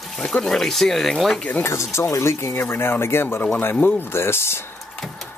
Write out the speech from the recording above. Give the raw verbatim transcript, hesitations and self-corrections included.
I couldn't really see anything leaking because it's only leaking every now and again, but when I moved this,